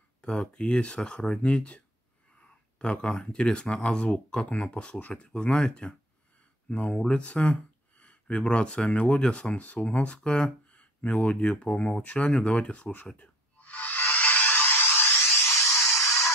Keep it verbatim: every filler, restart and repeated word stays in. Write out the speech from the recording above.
Так, есть, сохранить. Так, а интересно, а звук, как он послушать? Вы знаете? На улице. Вибрация, мелодия самсунговская. Мелодию по умолчанию. Давайте слушать.